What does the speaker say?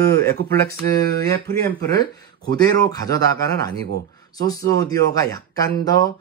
에코플렉스의 프리앰프를 그대로 가져다가는 아니고 소스 오디오가 약간 더